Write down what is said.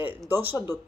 Dosa.